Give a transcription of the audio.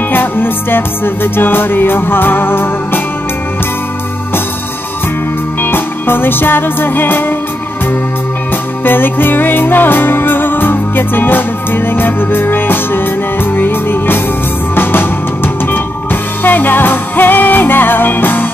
Counting the steps of the door to your heart. Only shadows ahead, barely clearing the roof. Get to know the feeling of liberation and release. Hey now, hey now.